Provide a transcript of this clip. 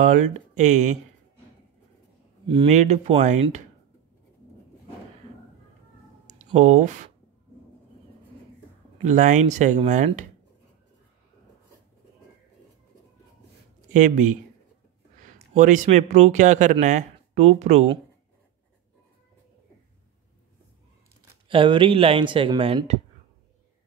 Called a midpoint of line segment AB। और इसमें prove क्या करना है, to prove every line segment।